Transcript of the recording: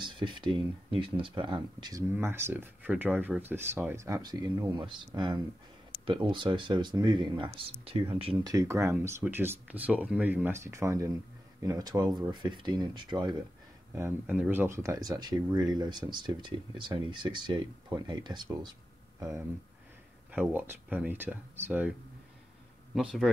15 newtons per amp, which is massive for a driver of this size, absolutely enormous. But also so is the moving mass, 202 grams, which is the sort of moving mass you'd find in, you know, a 12 or a 15 inch driver. And the result of that is actually really low sensitivity. It's only 68.8 decibels per watt per meter. So not a very